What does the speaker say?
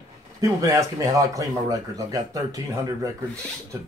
People have been asking me how I clean my records. I've got 1,300 records to